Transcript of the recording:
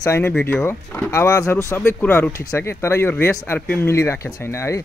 चाहिने भिडियो हो। आवाजहरू सबै कुराहरू ठिक छ कि, तर यो रेस आरपिएम मिलिराखेको छैन है।